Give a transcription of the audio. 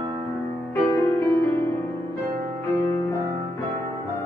(no speech)